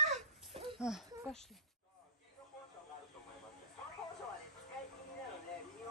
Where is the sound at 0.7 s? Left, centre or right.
Centre.